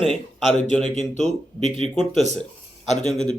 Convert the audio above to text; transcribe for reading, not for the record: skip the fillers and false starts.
আরেকজনে কিন্তু বিক্রি করতেছে, আরেকজন কিন্তু।